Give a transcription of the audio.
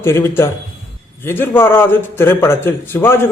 தெரிவித்தார். எதிர்பாராதது திரைப்படத்தில் சிவாஜி.